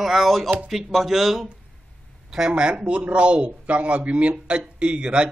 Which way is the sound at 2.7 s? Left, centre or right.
Right.